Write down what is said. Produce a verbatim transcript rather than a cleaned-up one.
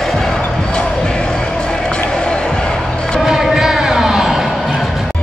Right now.